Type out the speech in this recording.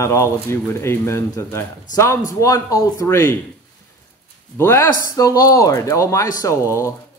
Not all of you would amen to that. Psalms 103. Bless the Lord, O my soul,